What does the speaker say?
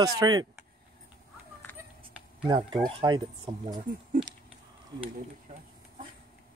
The street. Now go hide it somewhere. In your neighbor's trash.